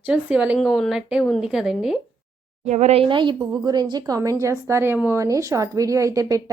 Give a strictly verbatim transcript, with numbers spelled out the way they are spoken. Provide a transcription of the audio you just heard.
శివలింగం ఉన్నట్టే ఉంది కదండి. ఎవరైనా ఈ పువ్వు గురించి కామెంట్ చేస్తారేమో అని షార్ట్ వీడియో అయితే పెట్టాను.